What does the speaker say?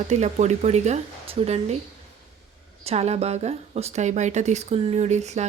ఇలా పొడి పొడిగా చూడండి, చాలా బాగా వస్తాయి. బయట తీసుకున్న న్యూడిల్స్ లాగా.